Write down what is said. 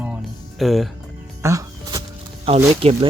เออ เอาเลยเก็บเลย